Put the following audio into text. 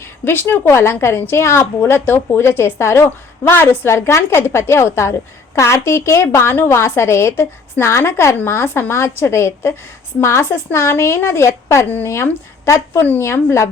విష్ణువుకు అలంకరించి ఆ పూలతో పూజ చేస్తారో వారు స్వర్గానికి అధిపతి అవుతారు. కార్తీకే భానువాసరేత్ స్నానకర్మ సమాచరేత్ మాస స్నానేన యత్పుణ్యం తత్పుణ్యం.